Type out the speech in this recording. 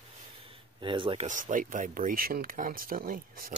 It has like a slight vibration constantly, so